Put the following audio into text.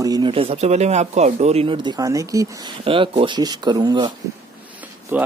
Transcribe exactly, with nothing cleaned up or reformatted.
Unit है। सबसे पहले मैं आपको आउटडोर यूनिट दिखाने की कोशिश करूंगा। तो।